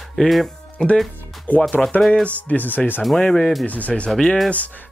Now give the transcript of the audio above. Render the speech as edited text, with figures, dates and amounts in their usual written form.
De 4 a 3, 16 a 9, 16 a 10.